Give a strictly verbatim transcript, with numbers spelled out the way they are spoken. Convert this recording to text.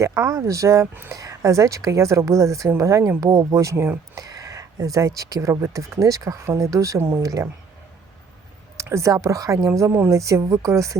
А вже зайчика я зробила за своїм бажанням, бо обожнюю зайчиків робити в книжках, вони дуже милі. За проханням замовниці використані.